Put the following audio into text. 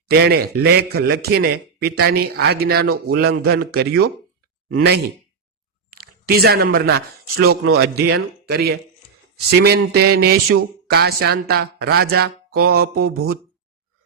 તેણે લેખ લખીને પિતાની આજ્ઞાનું ઉલ્લંઘન કર્યું નહીં. ત્રીજા નંબરના શ્લોકનું અધ્યયન કરીએ. સીમંતિન્યેષુ કા શાંતા રાજા કો અપુભૂત.